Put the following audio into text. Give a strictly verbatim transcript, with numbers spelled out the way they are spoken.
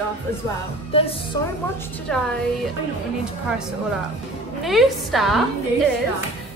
As well. There's so much today. We need to price it all up. New stuff New is stuff.